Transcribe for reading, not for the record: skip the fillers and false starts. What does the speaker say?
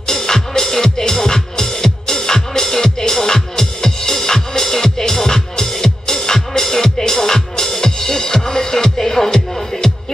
You promised you'd stay home. You promised you'd stay home. You promised you'd stay home. You promised you'd stay home. You promised you'd stay home.